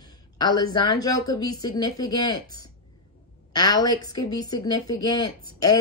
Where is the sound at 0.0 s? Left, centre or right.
Centre.